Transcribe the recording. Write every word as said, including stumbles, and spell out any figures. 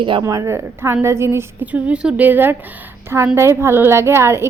আমার ঠান্ডা জিনিস, কিছু কিছু ডেজার্ট ঠান্ডাই ভালো লাগে। আর।